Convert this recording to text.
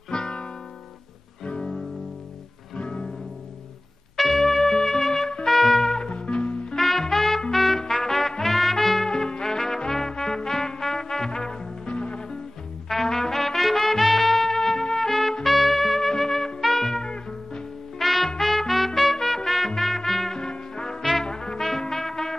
(no speech)